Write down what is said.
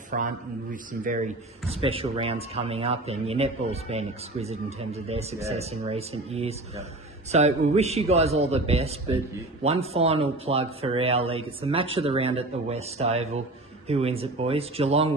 Front, and with some very special rounds coming up, and your netball's been exquisite in terms of their success in recent years. Yeah. So we wish you guys all the best, but one final plug for our league. It's the match of the round at the West Oval. Who wins it, boys? Geelong.